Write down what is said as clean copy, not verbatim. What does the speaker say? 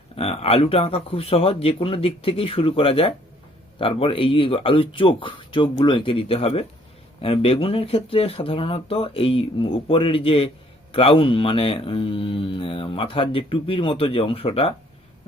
আলুটা আঁকা খুব সহজ, যে কোনো দিক থেকেই শুরু করা যায়। তারপর এই আলুর চোখগুলো এঁকে দিতে হবে। বেগুনের ক্ষেত্রে সাধারণত এই উপরের যে ক্রাউন, মানে মাথার যে টুপির মতো যে অংশটা,